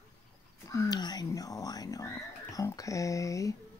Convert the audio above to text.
I know, I know. Okay.